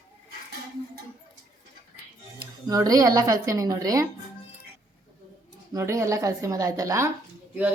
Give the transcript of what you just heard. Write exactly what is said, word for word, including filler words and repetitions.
ನೋಡ್ರಿ, ಎಲ್ಲ ಕಲ್ಸ್ಕೊಂಡು ನೋಡ್ರಿ. ನೋಡ್ರಿ, ಎಲ್ಲ ಕಲ್ಸ್ಕೊಂಬದಾಯ್ತಲ್ಲ. ಇವಾಗ.